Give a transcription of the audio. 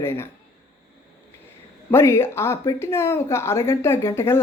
ఆయన. మరి ఆ పెట్టిన ఒక అరగంట గంట కల్లా.